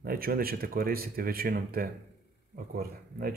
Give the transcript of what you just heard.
Znači onda ćete koristiti većinom te akorde. Znači.